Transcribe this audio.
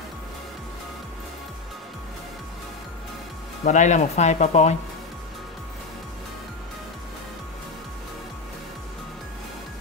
Và đây là một file PowerPoint.